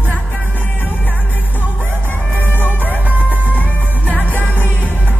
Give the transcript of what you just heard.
Ногами, руками, ногами.